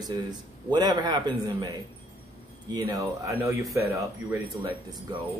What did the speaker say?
Is whatever happens in May, you know, I know you're fed up, you're ready to let this go.